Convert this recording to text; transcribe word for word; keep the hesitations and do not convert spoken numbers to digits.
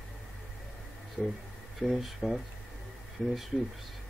So finish part, finish sweeps.